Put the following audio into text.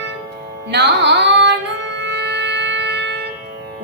நானும்.